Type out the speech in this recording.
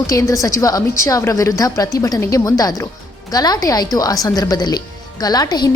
ಕೇಂದ್ರ ಸಚಿವ ಅಮಿತ್ ಶಾ ಅವರ ವಿರುದ್ಧ ಪ್ರತಿಭಟನೆಗೆ ಮುಂದಾದರು. ಗಲಾಟೆ ಆಯಿತು. ಆ ಸಂದರ್ಭದಲ್ಲಿ ಗಲಾಟೆ ಹಿನ್ನೆಲೆ.